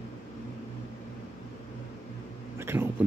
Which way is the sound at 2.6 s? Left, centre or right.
Centre.